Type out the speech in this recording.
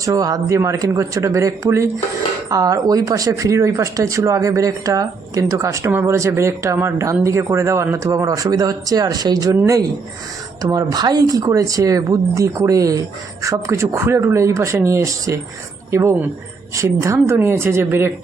হাত দিয়ে মার্কিং করছে, ওটা ব্রেক পুলি। আর ওই পাশে ফ্রির ওই পাশটাই ছিল আগে ব্রেকটা, কিন্তু কাস্টমার বলেছে ব্রেকটা আমার ডান দিকে করে দাও, আর নতুবা আমার অসুবিধা হচ্ছে। আর সেই জন্যেই তোমার ভাই কি করেছে, বুদ্ধি করে সব কিছু খুলে টুলে এই পাশে নিয়ে এসছে এবং সিদ্ধান্ত নিয়েছে যে ব্রেক।